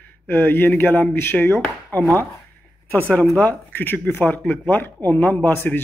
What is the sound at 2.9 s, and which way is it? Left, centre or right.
A man's voice, left.